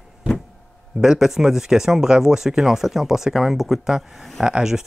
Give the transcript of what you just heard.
Belle petite modification, bravo à ceux qui l'ont fait, qui ont passé quand même beaucoup de temps à ajuster.